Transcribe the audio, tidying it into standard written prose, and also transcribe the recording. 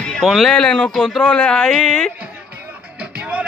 Con Lele en los controles ahí.